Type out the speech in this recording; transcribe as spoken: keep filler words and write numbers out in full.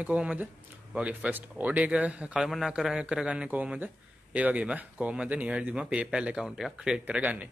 කොහොමද? ඔයාගේ first order එක කළමනාකරණය කරගන්නේ කොහොමද? ඒ වගේම කොහොමද නිවැරදිවම PayPal account එකක් ක්‍රියේට් කරගන්නේ?